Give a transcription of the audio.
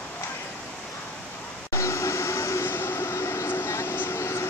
In front paw, she will use her back, and she will use her.